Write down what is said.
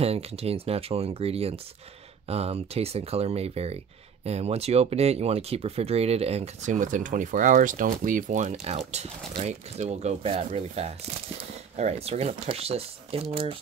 And contains natural ingredients. Taste and color may vary. And once you open it, you want to keep refrigerated and consume within 24 hours. Don't leave one out, right? Because it will go bad really fast. All right, so we're going to push this inwards.